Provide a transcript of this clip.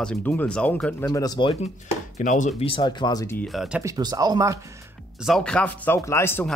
Im Dunkeln saugen könnten, wenn wir das wollten. Genauso wie es halt quasi die Teppichbürste auch macht. Saugkraft, Saugleistung hat.